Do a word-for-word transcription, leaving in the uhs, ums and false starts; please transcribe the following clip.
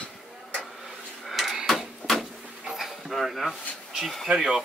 All right, now, Chief Petty Officer.